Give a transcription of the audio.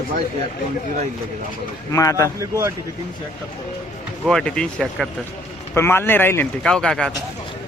मग आता? आपले गुवाहाटी 371. गुवाहाटी 371, पण माल नाही राहिले ना ते का हो काका आता?